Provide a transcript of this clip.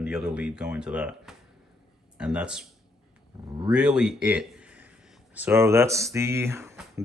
The other lead going to that. And that's really it. So that's the